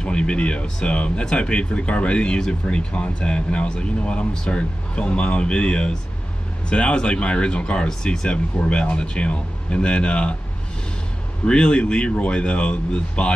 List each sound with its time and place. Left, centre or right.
0.0 s speech: centre
11.4 s speech: left